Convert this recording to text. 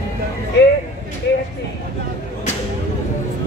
AHT.